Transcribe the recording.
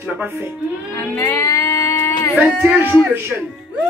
Tu n'as pas fait. Amen. 21 jours de jeûne.